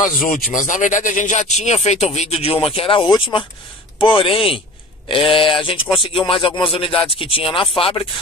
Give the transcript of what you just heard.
As últimas. Na verdade, a gente já tinha feito o vídeo de uma que era a última, porém, a gente conseguiu mais algumas unidades que tinha na fábrica.